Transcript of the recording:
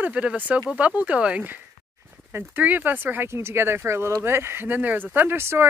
A bit of a Sobo bubble going. And three of us were hiking together for a little bit, and then there was a thunderstorm.